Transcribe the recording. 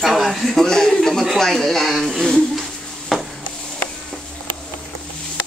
夠啦，好啦，咁啊乖女啦，嗯。